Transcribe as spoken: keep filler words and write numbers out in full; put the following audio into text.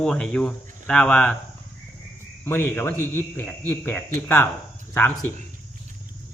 ให้อยู่แต่ว่า เมื่อนี้กับวันที่ยี่สิบแปดยี่สิบแปดยี่สิบเก้าสามสิบ